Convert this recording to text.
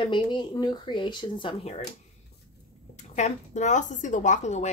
And maybe new creations I'm hearing. Okay. Then I also see the walking away.